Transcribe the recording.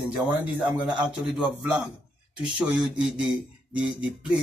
One of these, I'm gonna actually do a vlog to show you the place.